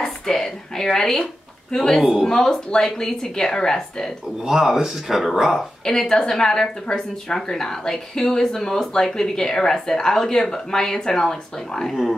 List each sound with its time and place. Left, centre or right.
0.0 s a woman's voice: centre
1.2 s a sound: centre
2.0 s speech: centre
2.2 s a woman's voice: centre
4.5 s speech: centre
5.9 s a woman's voice: centre